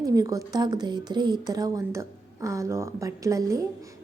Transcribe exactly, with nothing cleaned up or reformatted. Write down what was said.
ನಿಮಗೆ ಗೊತ್ತಾಗದೇ ಇದ್ದರೆ ಈ ಥರ ಒಂದು ಲೋ ಬಟ್ಲಲ್ಲಿ.